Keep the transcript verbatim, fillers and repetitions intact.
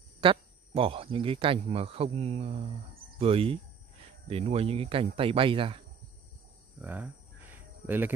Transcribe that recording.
Cắt bỏ những cái cành mà không vừa ý để nuôi những cái cành tay bay ra. Đó. Đây là cái.